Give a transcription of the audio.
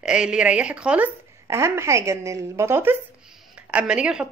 اللي يريحك خالص. اهم حاجة ان البطاطس اما نيجي نحط.